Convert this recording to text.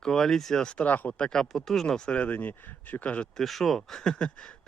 Коаліція страху така потужна всередині, що каже: ти що?